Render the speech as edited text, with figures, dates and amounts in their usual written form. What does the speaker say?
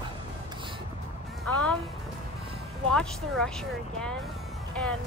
Watch The Rusher again and